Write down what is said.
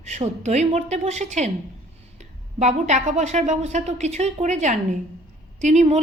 সত্যই মরতে বসেছেন? বাবু টাকা পয়সার ব্যবস্থা তো কিছুই করে যাননি। তিনি।